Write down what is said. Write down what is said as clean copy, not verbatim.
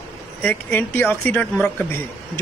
एक एंटीऑक्सीडेंट मुरक्कब है।